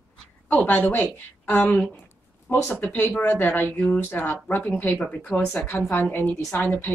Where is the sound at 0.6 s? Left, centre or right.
Left.